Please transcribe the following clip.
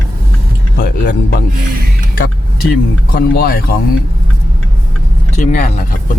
เผอิญบัง กับทีมคอนวอยของ ทีมงานล่ะครับเพิ่น